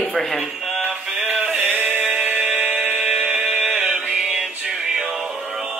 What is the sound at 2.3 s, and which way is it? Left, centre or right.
Music, centre.